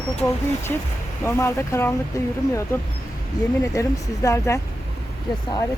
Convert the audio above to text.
Sokak olduğu için normalde karanlıkta yürümüyordum. Yemin ederim sizlerden cesaret.